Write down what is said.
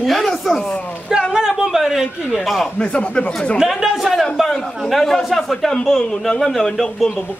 Ya na sens. Nga na bomba rancune. Mais eza mabe, papa, eza mabe. Na ndosala banque, na ndosala kota mbongo na ngami na banda kobomba.